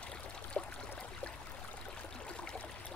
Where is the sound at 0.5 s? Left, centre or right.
Left.